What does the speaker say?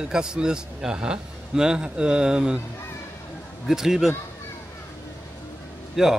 Kasten ist. Aha. Ne, Getriebe. Ja.